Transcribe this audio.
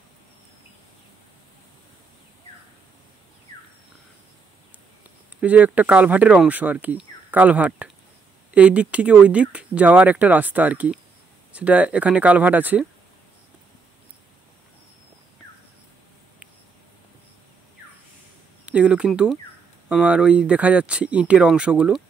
এই যে একটা কালভার্টের অংশ আর কি, কালভার্ট এই দিক থেকে ওই দিক যাওয়ার একটা রাস্তা আর কি, সেটা এখানে কালভার্ট আছে। এগুলো কিন্তু আমার ওই দেখা যাচ্ছে ইটের অংশগুলো।